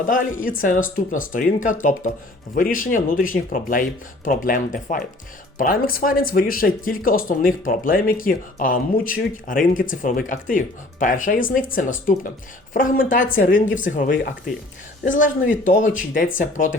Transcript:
Далі, і це наступна сторінка, тобто вирішення внутрішніх проблем DeFi. Primex Finance вирішує кілька основних проблем, які мучають ринки цифрових активів. Перша із них — це наступна: фрагментація ринків цифрових активів. Незалежно від того, чи йдеться про